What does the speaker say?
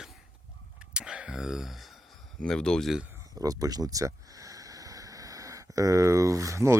Невдовзі розпочнуться нові.